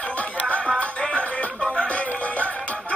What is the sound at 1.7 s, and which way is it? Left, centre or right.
Music, left.